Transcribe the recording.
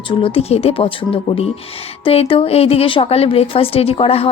কচুরলতি খেতে পছন্দ করি। তো এই তো এইদিকে সকালে ব্রেকফাস্ট রেডি করা হয়।